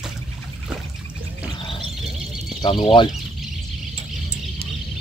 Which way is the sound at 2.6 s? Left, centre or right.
Left.